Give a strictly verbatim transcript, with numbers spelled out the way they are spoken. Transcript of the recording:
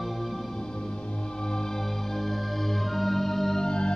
(no speech)